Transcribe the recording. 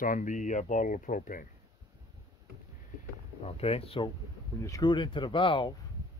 On the bottle of propane. Okay, so when you screw it into the valve,